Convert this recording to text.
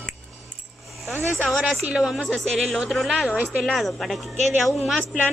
Entonces ahora sí lo vamos a hacer el otro lado, este lado, para que quede aún más plano.